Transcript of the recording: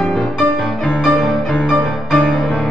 (no speech)